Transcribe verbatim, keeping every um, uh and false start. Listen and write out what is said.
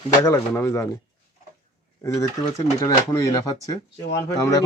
দেখা লাগবে না, আমি জানি। এই যে দেখতে পাচ্ছেন মিটারে এখনো ই লাফাচ্ছে। আমরা।